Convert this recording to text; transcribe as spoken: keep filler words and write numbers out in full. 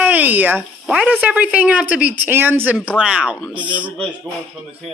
Why does everything have to be tans and browns? Because everybody's going from the tan.